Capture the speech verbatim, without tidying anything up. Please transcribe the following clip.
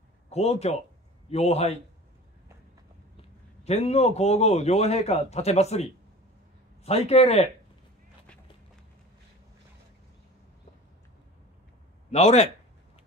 皇居遥拝。天皇皇后両陛下立て祭り。最敬礼。直れ。